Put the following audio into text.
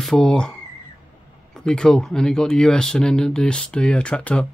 Pretty cool. And it got the US and then the tractor.